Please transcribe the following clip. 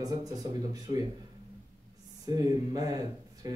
Gazetce sobie dopisuję symetryczny.